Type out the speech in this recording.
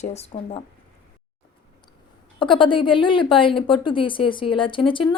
చేసుకుందాం. ఒక 10 వెల్లుల్లిపాయల్ని పొట్టు తీసేసి ఇలా చిన్న చిన్న